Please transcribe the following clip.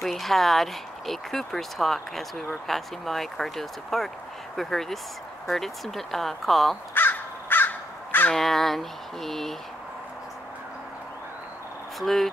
We had a Cooper's hawk as we were passing by Cardozo Park. We heard its call, and he flew